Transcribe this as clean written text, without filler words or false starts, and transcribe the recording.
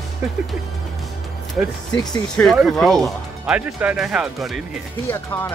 It's 62 so Corolla. Cool. I just don't know how it got in here. Kia Carnival.